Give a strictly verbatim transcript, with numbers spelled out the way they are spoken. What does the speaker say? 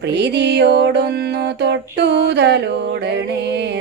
പ്രീതിയോടൊന്നു തൊട്ടുതലോടണേ.